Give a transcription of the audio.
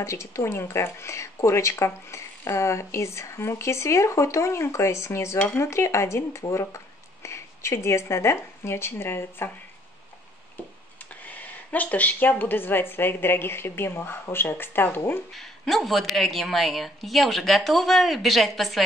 Смотрите, тоненькая корочка из муки сверху, тоненькая снизу, а внутри один творог. Чудесно, да? Мне очень нравится. Ну что ж, я буду звать своих дорогих любимых уже к столу. Ну вот, дорогие мои, я уже готова бежать по своим.